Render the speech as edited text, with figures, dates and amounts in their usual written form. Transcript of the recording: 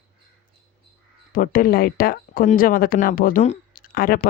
போட்டு லைட்டாக கொஞ்சம் வதக்குனா போதும். அரை.